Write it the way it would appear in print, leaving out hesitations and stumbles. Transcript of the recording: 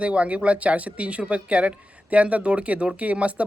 वांगे कुला 400-300 रुपये कॅरेट. त्यानंतर दोडके, दोडके मस्त.